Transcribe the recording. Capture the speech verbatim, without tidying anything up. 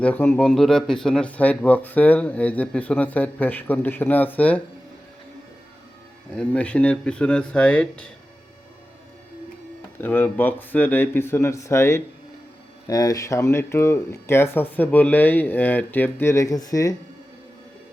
দেখুন বন্ধুরা, পিছনের সাইড বক্সের, এই যে পিছনের সাইড ফ্রেশ কন্ডিশনে আছে। এই মেশিনের পিছনের সাইড, এবার বক্সের এই পিছনের সাইড, সামনে একটু ক্যাশ আছে বলেই টেপ দিয়ে রেখেছি।